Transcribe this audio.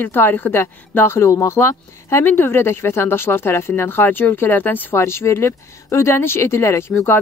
Il tarixi də daxil olmaqla, həmin dövrədək vətəndaşlar tərəfindən xarici ölkələrdən sifariş verilib, ödəniş edilərək müqavilə.